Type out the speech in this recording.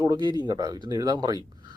കൊടുക്കുകയായിരിക്കും കേട്ടോ, ഇരുന്ന് എഴുതാൻ പറയും.